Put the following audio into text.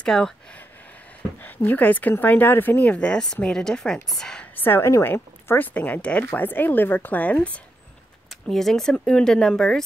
Go. You guys can find out if any of this made a difference. So anyway, first thing I did was a liver cleanse. I'm using some Unda numbers.